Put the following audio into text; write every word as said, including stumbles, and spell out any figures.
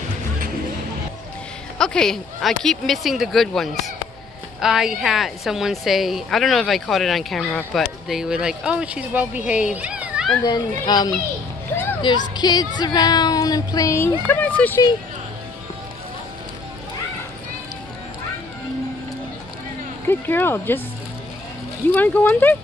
Okay, I keep missing the good ones. I had someone say, I don't know if I caught it on camera, but they were like, oh, she's well behaved. And then um, there's kids around and playing. Come on, Sushi. Good girl. Just, you wanna go under?